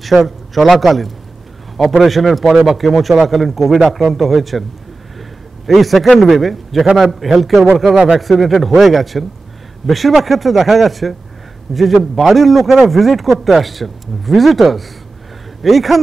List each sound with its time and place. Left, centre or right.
0.2 s speech: centre
5.7 s speech: centre